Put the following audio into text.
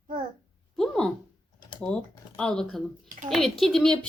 Bu. Bu mu? Hop, al bakalım. Evet, kedimi yapış.